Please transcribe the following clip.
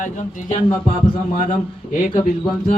త్రిజన్మ పాప సంహారం ఏక బిల్వం.